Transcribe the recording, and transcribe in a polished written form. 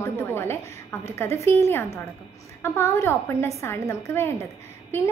പോലെ അവർക്കത് ഫീൽ ചെയ്യാൻ തുടങ്ങും. അപ്പോൾ ആ ഒരു ഓപ്പൺനെസ്സാണ് നമുക്ക് വേണ്ടത്. പിന്നെ.